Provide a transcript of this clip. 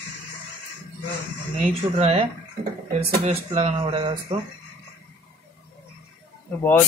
नहीं छूट रहा है, फिर से पेस्ट लगाना पड़ेगा इसको। तो बहुत।